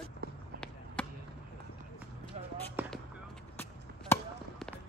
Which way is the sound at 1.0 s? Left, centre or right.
Centre.